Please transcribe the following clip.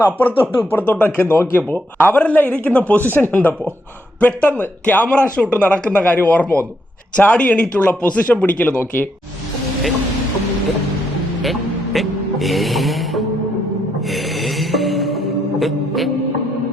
അപ്പുറത്തോട്ടും ഇപ്പുറത്തോട്ടൊക്കെ നോക്കിയപ്പോൾ അവരെല്ലാം ഇരിക്കുന്ന പൊസിഷൻ കണ്ടപ്പോൾ പെട്ടെന്ന് ക്യാമറ ഷൂട്ട് നടക്കുന്ന കാര്യം ഓർമ്മ വന്നു. ചാടി എണീറ്റുള്ള പൊസിഷൻ പിടിക്കൽ നോക്കിയേ.